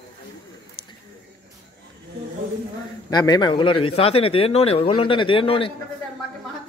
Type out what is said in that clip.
නෑ මෙහෙමයි, ඔයගොල්ලන්ට විශ්වාසයනේ තියෙන්න ඕනේ. ඔයගොල්ලන්ටනේ තියෙන්න ඕනේ. මොකද දැන් මගේ.